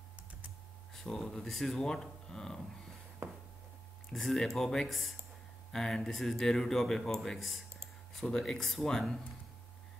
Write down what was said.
So this is what this is f of x and this is derivative of f of x. So the x1